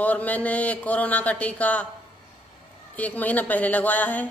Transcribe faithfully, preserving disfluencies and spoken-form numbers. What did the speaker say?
और मैंने कोरोना का टीका एक महीना पहले लगवाया है।